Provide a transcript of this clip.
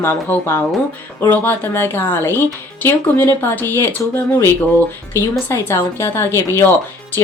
မှာမဟုတ်ပါဘူး။ဥရောပသမဂ္ဂကလည်းတရုတ်ကွန်မြူနစ်ပါတီရဲ့ကြိုးပမ်းမှုတွေကိုဂရုမစိုက်ကြောင်းပြသခဲ့ပြီးတော့တ